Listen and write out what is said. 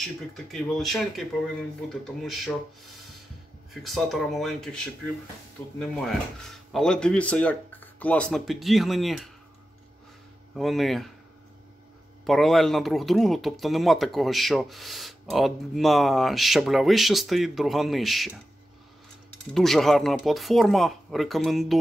Чіпик такий величенький повинен бути, тому що фіксатора маленьких чіпів тут немає. Але дивіться, як класно підігнані вони паралельно друг другу, тобто нема такого, що одна щабля вище стоїть, друга нижче. Дуже гарна платформа, рекомендую.